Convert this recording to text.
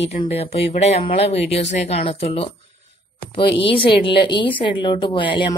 അപ്പോൾ ഇവിടെ നമ്മളെ വീഡിയോസേ കാണത്തുള്ളൂ. അപ്പോൾ ഈ സൈഡിലോട്ട് പോയാൽ.